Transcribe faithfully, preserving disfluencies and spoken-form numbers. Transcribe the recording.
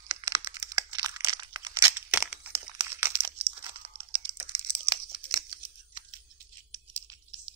(no speech)